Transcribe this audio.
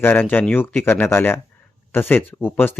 अधिकाऱ्यांच्या नियुक्ती करण्यात आल्या. तसेच उपस्थित.